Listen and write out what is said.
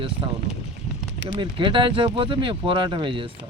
చేస్తూ ఉన్నాం. ఇక మీరు కేటాయించకపోతే మేము పోరాటమే చేస్తాం.